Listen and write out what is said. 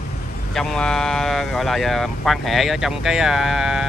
Trong gọi là quan hệ ở trong cái.